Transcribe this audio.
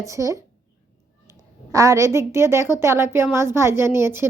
আর এদিক দিয়ে দেখো তেলাপিয়া মাছ ভাজা নিয়েছি।